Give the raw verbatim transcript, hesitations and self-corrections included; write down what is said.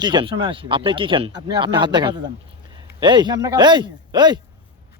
কি খান? সবসময় আসি ভাই। আপনি কি খান? আপনি আপনার হাত দেখান। কাছে যান। এই আপনি আপনার কাছে এই এই।